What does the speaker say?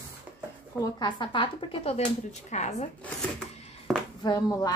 Colocar sapato porque tô dentro de casa. Vamos lá.